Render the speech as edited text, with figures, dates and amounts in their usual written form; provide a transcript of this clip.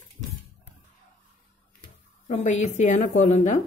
ரொம்ப ஈஸியான கோலம் தான்.